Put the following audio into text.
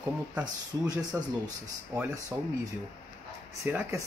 Como tá suja essas louças. Olha só o nível. Será que